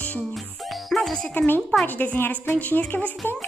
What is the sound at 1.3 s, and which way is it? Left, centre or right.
A woman's voice, left.